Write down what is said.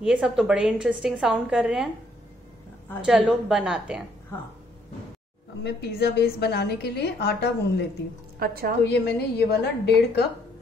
ये सब तो बड़े इंटरेस्टिंग साउंड कर रहे हैं, चलो बनाते हैं। हाँ, मैं पिज़्ज़ा बेस बनाने के लिए आटा गूंद लेती हूँ। अच्छा, तो ये मैंने ये वाला 1.5 कप।